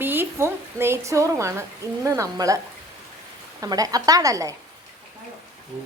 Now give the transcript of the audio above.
ബീഫും നെയ്ച്ചോറുമാണ് ഇന്ന് നമ്മൾ നമ്മുടെ അത്താഴല്ലേ?